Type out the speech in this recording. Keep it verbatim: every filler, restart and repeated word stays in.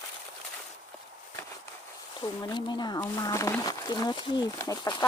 ถุงอันนี้ไม่น่าเอามาเลยกินเนื้อที่ในตะกร้า